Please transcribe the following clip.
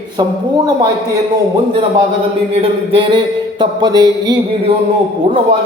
ಸಂಪೂರ್ಣ ಮಾಹಿತಿಯನ್ನು ಮುಂದಿನ ಭಾಗದಲ್ಲಿ ನೀಡಲಿದ್ದೇನೆ. ತಪ್ಪದೇ ಈ ವಿಡಿಯೋವನ್ನು ಪೂರ್ಣವಾಗಿ.